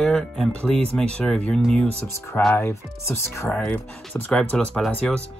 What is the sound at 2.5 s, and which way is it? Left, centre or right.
Speech, left.